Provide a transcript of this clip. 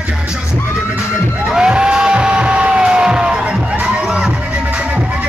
Just gimme, gimme, gimme, gimme.